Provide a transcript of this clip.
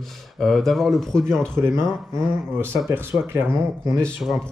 D'avoir le produit entre les mains, on s'aperçoit clairement qu'on est sur un